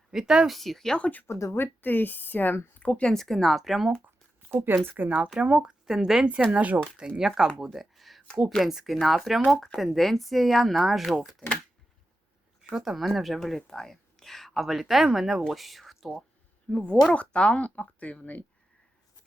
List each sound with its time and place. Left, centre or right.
0.1 s a woman's voice: centre
0.9 s speech: left
1.3 s speech: left
1.5 s speech: left
2.9 s a woman's voice: centre
4.0 s a sound: right
4.9 s speech: right
5.8 s speech: centre
6.5 s speech: right
7.6 s a sound: centre
8.4 s a woman's voice: centre
12.7 s a woman's voice: centre
16.7 s speech: centre